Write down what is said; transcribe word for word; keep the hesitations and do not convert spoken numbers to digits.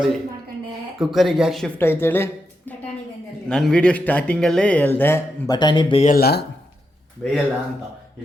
ಮಾಡ್ಕೊಂಡೆ. ಕುಕ್ಕರಿಗೆ ಯಾಕೆ ಶಿಫ್ಟ್ ಆಯ್ತು ಹೇಳಿ? ಬಟಾಣಿ ಬೆಂದಿರ್ಲಿ. ನನ್ನ ವೀಡಿಯೋ ಸ್ಟಾರ್ಟಿಂಗಲ್ಲೇ ಹೇಳ್ದೆ, ಬಟಾಣಿ ಬೇಯಲ್ಲ ಬೇಯಲ್ಲ ಅಂತ.